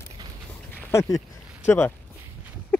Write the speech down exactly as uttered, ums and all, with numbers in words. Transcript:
아니, 제발.